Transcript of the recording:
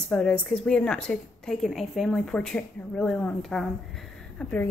Photos because we have not taken a family portrait in a really long time. I better